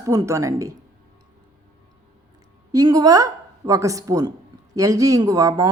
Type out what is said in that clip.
స్పూన్తోనండి. ఇంగువ 1 spoon, LG ఇంగువ.